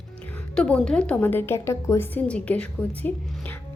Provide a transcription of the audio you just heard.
তো বন্ধুরা, তোমাদেরকে একটা কোয়েশ্চেন জিজ্ঞেস করছি।